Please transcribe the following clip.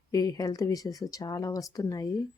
ఈ health wishes చాలా వస్తున్నాయి.